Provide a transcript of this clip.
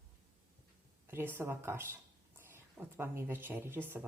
Рисова каша. От вам і вечеря. Рисова.